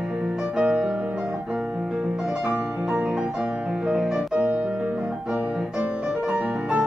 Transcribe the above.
(no speech)